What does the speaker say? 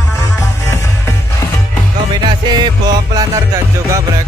Kombinasi box planer dan juga break.